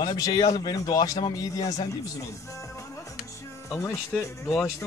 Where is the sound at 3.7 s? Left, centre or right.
Left.